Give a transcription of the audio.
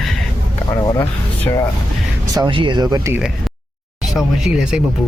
ကောင်းတယ်ပေါ့နော်ဆိုတော့စောင်ရှိရဆိုကတိပဲစောင်မရှိလဲစိတ်မပူ။